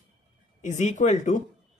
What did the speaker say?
is equal to